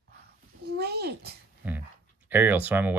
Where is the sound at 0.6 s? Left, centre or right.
Right.